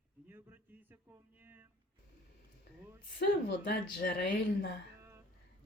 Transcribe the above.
И не обратися ко мне. Це вода джерельна.